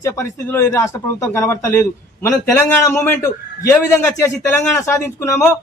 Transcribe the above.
పరిస్థితిలో ఈ రాష్ట్ర ప్రభుత్వం కనబడతలేదు. మనం తెలంగాణ మూమెంట్ ఏ విధంగా చేసి తెలంగాణ సాధించుకున్నామో.